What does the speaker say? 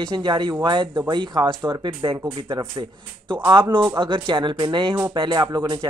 जारी हुआ है दुबई ख़ास तौर पे बैंकों की तरफ से। तो आप लोग अगर चैनल पे नए हो, पहले आप लोगों ने।